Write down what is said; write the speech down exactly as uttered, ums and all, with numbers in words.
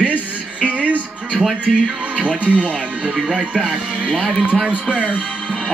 This is twenty twenty-one. We'll be right back live in Times Square.